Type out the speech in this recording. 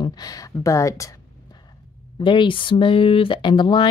But very smooth, and the line